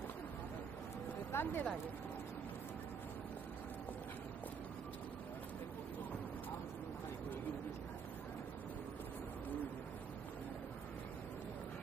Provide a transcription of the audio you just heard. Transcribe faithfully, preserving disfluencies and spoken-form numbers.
딴 데 다니.